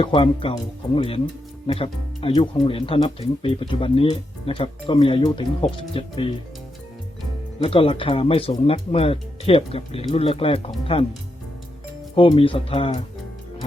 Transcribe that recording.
ความเก่าของเหรียญนะครับ อายุของเหรียญถ้านับถึงปีปัจจุบันนี้นะครับ ก็มีอายุถึง 67 ปี แล้วก็ราคาไม่สูงนักเมื่อเทียบกับเหรียญรุ่นแรกๆของท่าน ผู้มีศรัทธา